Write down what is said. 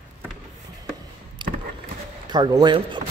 Cargo lamp.